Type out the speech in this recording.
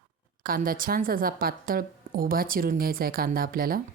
कांदा छानसा असा पातळ उभा चिरून घ्यायचा आहे कांदा आपल्याला.